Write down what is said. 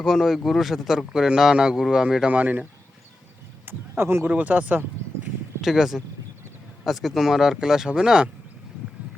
এখন ওই গুরুর সাথে তর্ক করে, না না গুরু, আমি এটা মানি না। এখন গুরু বলছে, আচ্ছা ঠিক আছে, আজকে তোমার আর ক্লাস হবে না।